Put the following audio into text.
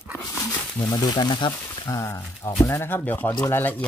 เดี๋ยวมาดูกันนะครับ ออกมาแล้วนะครับ เดี๋ยวขอดูรายละเอียด